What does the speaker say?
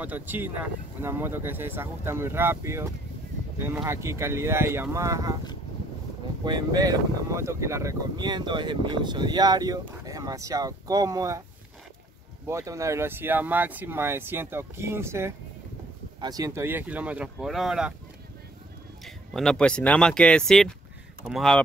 Moto china, una moto que se desajusta muy rápido. Tenemos aquí calidad de Yamaha. Como pueden ver, es una moto que la recomiendo, es de mi uso diario, es demasiado cómoda. Bota una velocidad máxima de 115 a 110 kilómetros por hora. Bueno, pues sin nada más que decir, vamos a